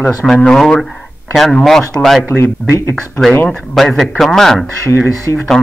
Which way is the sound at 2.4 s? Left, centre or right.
Left.